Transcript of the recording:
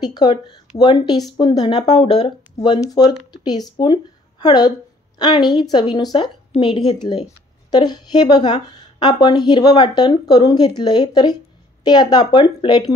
तिखट, 1 टीस्पून धना powder, 1/4 teaspoon हळद आणि चवीनुसार मीठ घेतलं आहे. तर हे बघा, आपण हिरवं वाटण करून घेतलं आहे. तर ते आता आपण प्लेट.